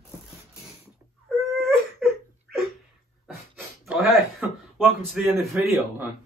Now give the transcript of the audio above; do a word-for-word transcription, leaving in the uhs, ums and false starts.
Oh hey, welcome to the end of the video. Um,